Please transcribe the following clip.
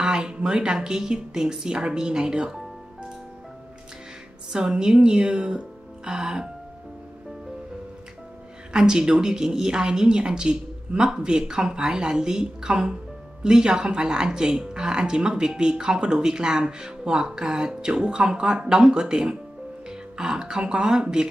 mới đăng ký cái tiền CRB này được. So nếu như anh chị đủ điều kiện EI, nếu như anh chị mất việc không phải là lý do không phải là anh chị mất việc vì không có đủ việc làm hoặc chủ không có đóng cửa tiệm, không có việc.